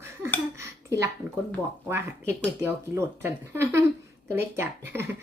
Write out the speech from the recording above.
ที่รักเป็นคนบอกว่าเฮ็ดก๋วยเตี๋ยวกินโลดฉัน ก็เลยจัด